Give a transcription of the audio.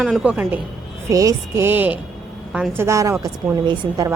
అనుకోకండి, ఫేస్కే పంచదార ఒక స్పూన్ వేసిన తర్వాత.